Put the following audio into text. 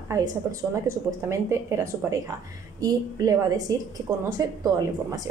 A esa persona que supuestamente era su pareja y le va a decir que conoce toda la información.